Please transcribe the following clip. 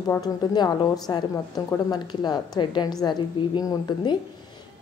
Border ఉంటుంది. All over sari మొత్తం కూడా మనకి ఇలా thread and sari weaving ఉంటుంది.